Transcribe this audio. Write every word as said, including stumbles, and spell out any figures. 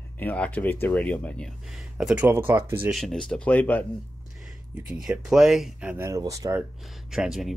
and you'll activate the radio menu. At the twelve o'clock position is the play button. You can hit play, and then it will start transmitting.